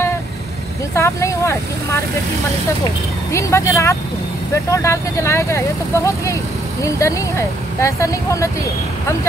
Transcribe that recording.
इंसाफ नहीं हुआ है कि हमारी बेटी मनीषा को 3 बजे रात को पेट्रोल डाल के जलाया गया। ये तो बहुत ही निंदनीय है, ऐसा नहीं होना चाहिए। हम।